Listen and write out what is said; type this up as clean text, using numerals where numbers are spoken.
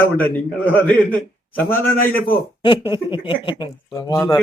നിങ്ങൾ അത് തന്നെ സമാധാനായില്ലപ്പോ. സമാധാനം.